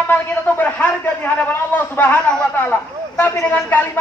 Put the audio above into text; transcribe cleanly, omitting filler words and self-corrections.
Amal kita tuh berharga di hadapan Allah Subhanahu wa taala. Tapi dengan kalimat